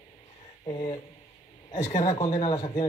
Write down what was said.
Esquerra condena las acciones.